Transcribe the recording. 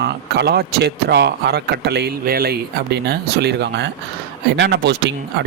கலாச்சேத்ரா அறக்கட்டளையில் வேலை அப்படின்னு சொல்லியிருக்காங்க. என்னென்ன போஸ்டிங்?